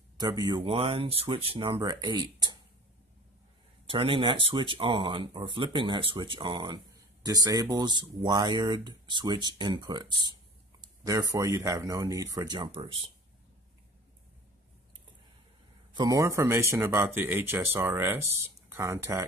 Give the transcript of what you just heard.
W1 switch number 8. Turning that switch on or flipping that switch on disables wired switch inputs. Therefore, you'd have no need for jumpers. For more information about the HSRS, contact